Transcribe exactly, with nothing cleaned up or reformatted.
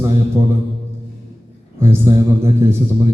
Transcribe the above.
വയസ്സായപ്പോൾ, വയസ്സായെന്ന് പറഞ്ഞാൽ കേസ് സംബന്ധിച്ച്.